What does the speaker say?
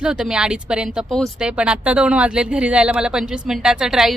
होतं मी 2:30पर्यंत पोहोचते, पण आत्ता 2 वाजलेत. घरी जायला मला 25 मिनिटाचा ड्राईव्ह.